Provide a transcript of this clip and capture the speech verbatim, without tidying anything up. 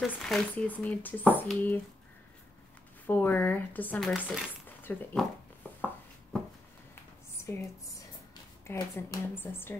Does Pisces need to see for December sixth through the eighth? Spirits, guides, and ancestors.